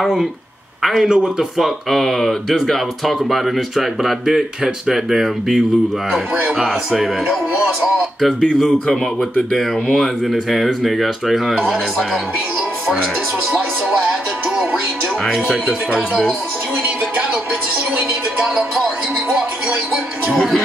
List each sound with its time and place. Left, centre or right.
0.0 s speech: centre
1.0 s a man's voice: centre
1.6 s speech: centre
6.6 s speech: centre
9.9 s speech: centre
15.2 s speech: centre
20.2 s speech: centre